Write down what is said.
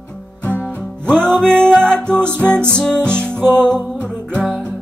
We'll be like those vintage photographs.